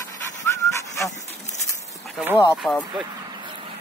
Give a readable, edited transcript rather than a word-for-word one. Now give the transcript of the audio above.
Coba apa?